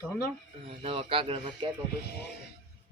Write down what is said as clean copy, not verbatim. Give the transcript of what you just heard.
સમજો. નવા કાગળ કાપ્યો પછી.